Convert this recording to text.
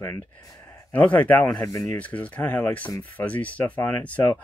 And it looked like that one had been used because it kind of had like some fuzzy stuff on it. So